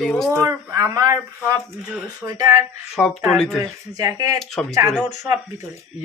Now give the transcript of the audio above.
ওর আমার সব সোয়েটার সব ট্রলিতে, জ্যাকেট, সব ভিতরে। চাদর সব ভিতরে।